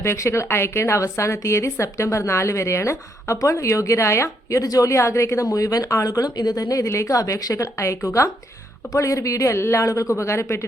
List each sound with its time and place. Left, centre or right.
0.0 s a woman's voice: left